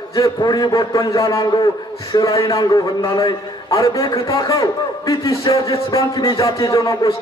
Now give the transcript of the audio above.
जे परिबर्तन जानांगौ, सोलायनांगौ होननानै। आरो बे खोथाखौ बिटिसिआव जेसेबांखिनि जाथि जनगस्थि।